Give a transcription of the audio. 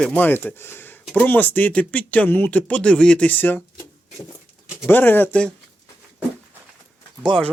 Маєте промастити, підтягнути, подивитися. Берете. Бажано.